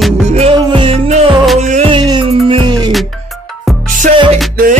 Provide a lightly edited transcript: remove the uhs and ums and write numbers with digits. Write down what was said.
You know enemy. Shake the